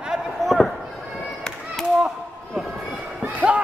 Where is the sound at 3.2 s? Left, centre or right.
Right.